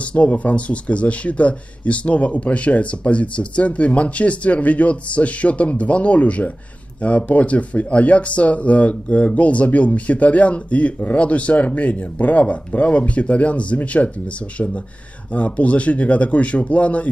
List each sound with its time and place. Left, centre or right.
0.0 s speech: left